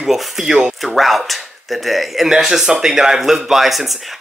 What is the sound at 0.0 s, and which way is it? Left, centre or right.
A man's voice, centre.